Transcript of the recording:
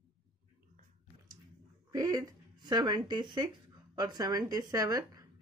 Page 76 और 77।